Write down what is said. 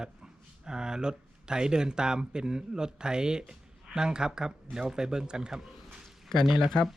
รถไถเดินตามเป็นรถไถ นั่งครับครับ เดี๋ยวไปเบิ่งกันครับ ก็นี่แหละครับ